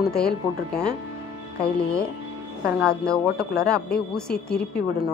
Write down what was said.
தையல் போட்டிருக்கேன் கையிலேயே. பாருங்கள், அந்த ஓட்டைக்குள்ளார அப்படியே ஊசியை திருப்பி விடணும்.